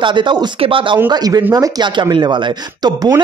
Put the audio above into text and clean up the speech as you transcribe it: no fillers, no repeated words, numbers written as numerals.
बता देता हूं, उसके बाद आऊंगा इवेंट में हमें क्या क्या मिलने वाला है। तो बोनस।